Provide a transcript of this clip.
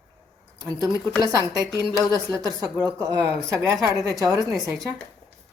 आणि तुम्ही कुठलं सांगताय, तीन ब्लाऊज असलं तर सगळ्या साड्या त्याच्यावरच नेसायच्या.